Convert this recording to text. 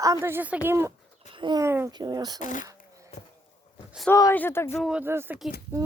Antoś jest takim. Nie wiem, kim jest. Sorry, że tak długo, to jest taki.